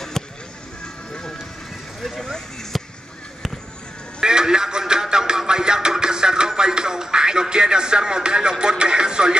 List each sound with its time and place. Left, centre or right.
0.2 s a sound: centre
2.0 s speech: centre
2.7 s basketball bounce: centre
4.2 s music: centre